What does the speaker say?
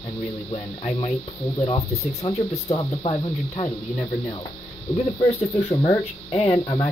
And really when. I might pull it off to 600, but still have the 500 title. You never know. It'll be the first official merch, and I'm